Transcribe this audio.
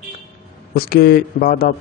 उसके बाद आप।